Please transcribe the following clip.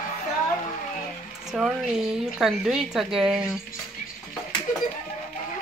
Sorry. Sorry, you can do it again.